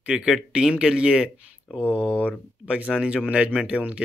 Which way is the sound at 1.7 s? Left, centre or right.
Left.